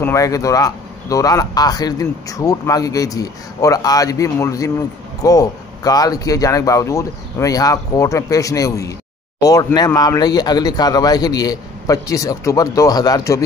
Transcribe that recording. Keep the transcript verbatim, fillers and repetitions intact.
सुनवाई के दौरान दौरान आखिरी दिन छूट मांगी गई थी और आज भी मुलजिम को कॉल किए जाने के बावजूद वह यहाँ कोर्ट में पेश नहीं हुई। कोर्ट ने मामले की अगली कार्रवाई के लिए पच्चीस अक्टूबर दो हज़ार चौबीस।